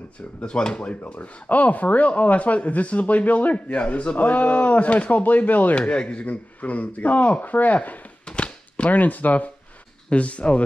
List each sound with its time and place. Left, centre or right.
0.4 s speech: left
1.1 s speech: left
5.1 s speech: left
5.8 s speech: left
8.3 s a sound: left
8.9 s speech: left
10.0 s speech: left